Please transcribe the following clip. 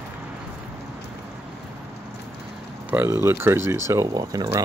Probably look crazy as hell walking around.